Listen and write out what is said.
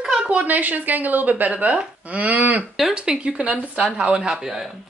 Color coordination is getting a little bit better though. Don't think you can understand how unhappy I am.